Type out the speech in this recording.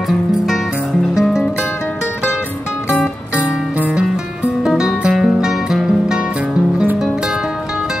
(no speech)